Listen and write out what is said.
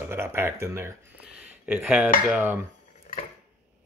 That I packed in there. It had